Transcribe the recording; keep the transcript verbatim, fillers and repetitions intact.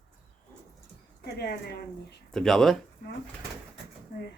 Te białe najładniejsze. Te białe? No.